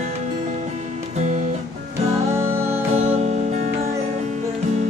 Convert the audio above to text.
รักไม่เป็น